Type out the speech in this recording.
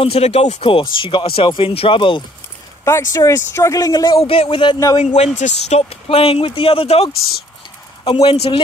Onto the golf course, she got herself in trouble. Baxter is struggling a little bit with knowing when to stop playing with the other dogs and when to